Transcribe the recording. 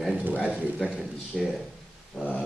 Actually that can be shared.